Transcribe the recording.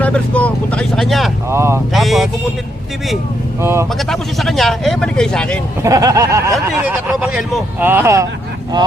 Subscribers ko, punta kayo sa kanya. Oo. Tapos? Kay Khobuntin TV. Oo. Pagkatapos yung sa kanya, eh balik kayo sa akin. Ganun yung kay Katropang Elmo. Ah.